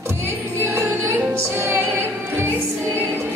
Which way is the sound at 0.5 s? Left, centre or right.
Right.